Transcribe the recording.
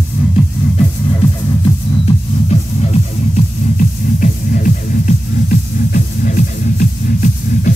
(no speech)